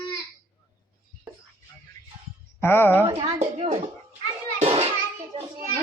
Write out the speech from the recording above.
હા.